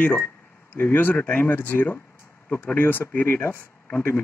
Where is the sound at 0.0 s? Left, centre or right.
Left.